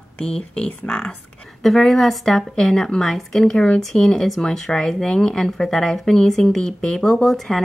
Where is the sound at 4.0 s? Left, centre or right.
Left.